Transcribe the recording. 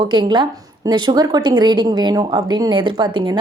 ஓகேங்களா? இந்த sugar coating reading வேணும் அப்படின்னு எதிர்பார்த்தீங்கன்னா.